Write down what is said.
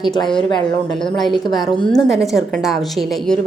ഈ ഒരു വെള്ളം ഉണ്ടല്ലോ, നമ്മൾ അതിലേക്ക് വേറെ ഒന്നും തന്നെ ചേർക്കേണ്ട ആവശ്യമില്ല. ഈ ഒരു